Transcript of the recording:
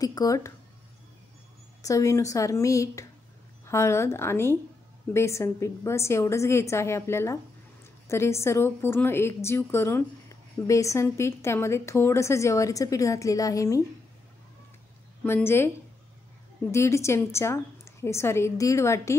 तिखट, चवीनुसार मीठ, हळद आणि बेसन पीठ, बस एवढंच घ्यायचं आहे आपल्याला. तर हे सर्व पूर्ण एकजीव करून बेसन पीठ, त्यामध्ये थोडंसं ज्वारीचं पीठ घातलेलं आहे मी, म्हणजे 1.5 चमचा, हे सॉरी 1.5 वाटी.